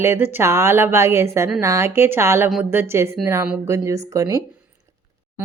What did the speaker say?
లేదు, చాలా బాగా వేసాను. నాకే చాలా ముద్దొచ్చేసింది నా ముగ్గును చూసుకొని.